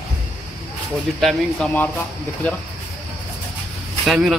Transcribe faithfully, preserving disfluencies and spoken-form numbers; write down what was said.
और जी टाइमिंग का मार का देखो जरा टाइमिंग।